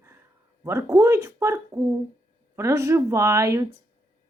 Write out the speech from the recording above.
Воркують в парку, проживають.